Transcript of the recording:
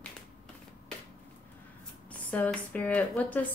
So Spirit, what does